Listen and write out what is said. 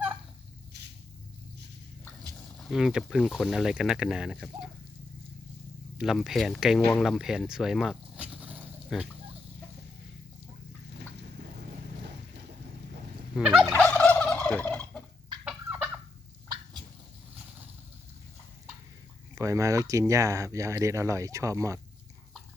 จะพึ่งขนอะไรกันนักกันหนานะครับ ลำแพนไก่งวงลำแพนสวยมาก ปล่อยมาก็กินหญ้าครับอย่างอร่อยอร่อยชอบมาก